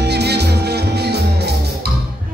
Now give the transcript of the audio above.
Sentimientos de Hormigo.